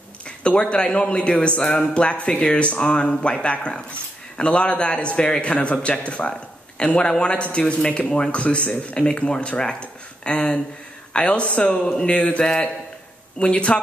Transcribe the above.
The work that I normally do is black figures on white backgrounds. And a lot of that is very kind of objectified. And what I wanted to do is make it more inclusive and make it more interactive. And I also knew that when you talk